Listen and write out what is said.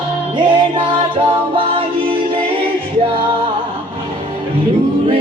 မြေနာတောင်ပါကြီးလေးစရာလူတွေ။